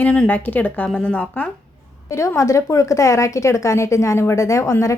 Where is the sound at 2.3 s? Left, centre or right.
Left.